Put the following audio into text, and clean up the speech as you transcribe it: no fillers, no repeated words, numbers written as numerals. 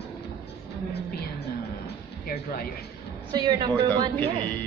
European hair dryer. So you're number one here.